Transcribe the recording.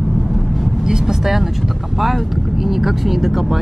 Здесь постоянно что-то копают и никак все не докопают.